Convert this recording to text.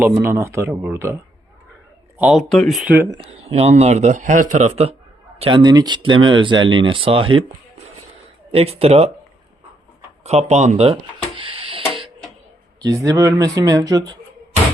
Dolabın anahtarı burada. Altta, üstü, yanlarda, her tarafta kendini kitleme özelliğine sahip. Ekstra kapağında gizli bölmesi mevcut.